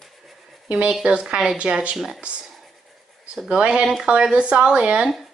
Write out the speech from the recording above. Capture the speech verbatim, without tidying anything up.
You make those kind of judgments. So go ahead and color this all in.